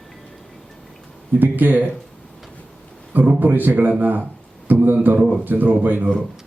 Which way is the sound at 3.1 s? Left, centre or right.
Right.